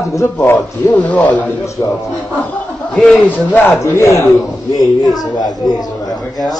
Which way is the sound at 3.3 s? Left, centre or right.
Left.